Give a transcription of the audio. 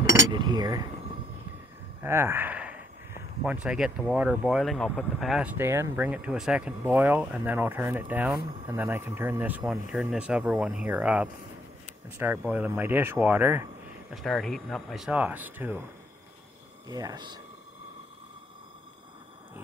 Separated here. Once I get the water boiling, I'll put the pasta in, bring it to a second boil, and then I'll turn it down, and then I can turn this other one here up and start boiling my dishwater and start heating up my sauce too. Yes.